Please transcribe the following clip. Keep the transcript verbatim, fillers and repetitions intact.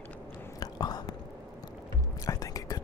Um, I think it could.